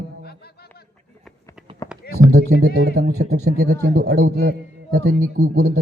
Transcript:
सुंदर चेंडू, तेवढं चांगलं क्षेत्ररक्षण केलं, चेंडू अडवलं जाते. निकू गोलंदाज.